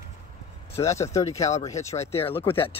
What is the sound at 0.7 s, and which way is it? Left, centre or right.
Speech, centre.